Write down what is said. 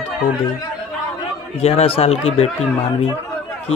हो गई। 11 साल की बेटी मानवी की।